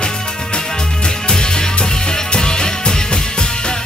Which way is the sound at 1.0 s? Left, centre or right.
Left.